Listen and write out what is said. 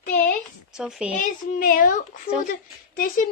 This Sophie. Is milk for the. This is.